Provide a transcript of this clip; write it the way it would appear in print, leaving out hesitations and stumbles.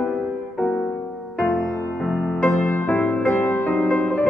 (no speech)